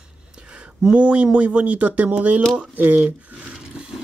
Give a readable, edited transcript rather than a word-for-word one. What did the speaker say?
Muy muy bonito este modelo.